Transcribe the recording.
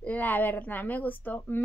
La verdad me gustó.